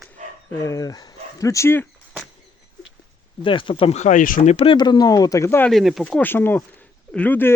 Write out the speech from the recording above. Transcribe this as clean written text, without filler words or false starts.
Ключі. Дехто там хає, що не прибрано, так далі, не покошено. Люди.